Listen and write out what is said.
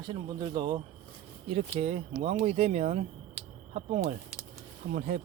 하시는 분들도 이렇게 무안군이 되면 합봉을 한번 해.